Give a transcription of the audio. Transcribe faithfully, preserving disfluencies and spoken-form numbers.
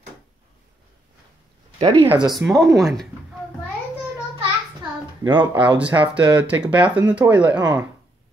Daddy has a small one. Oh, why is there no bathtub? Nope, I'll just have to take a bath in the toilet, huh?